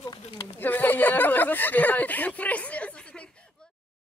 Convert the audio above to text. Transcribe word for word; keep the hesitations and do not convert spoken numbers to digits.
To by ani nenapadlo, jak to spievali. Presne, ja som si tak.